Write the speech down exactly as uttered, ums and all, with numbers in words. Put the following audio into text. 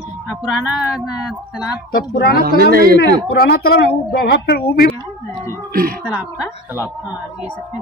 पुराना तालाब तो पुराना तालाब नहीं है, पुराना तालाब वो फिर वो भी तालाब का तालाब और ये सब।